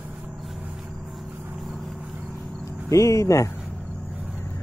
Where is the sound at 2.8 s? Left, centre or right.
Left.